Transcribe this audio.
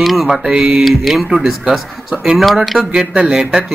What I aim to discuss. So in order to get the latest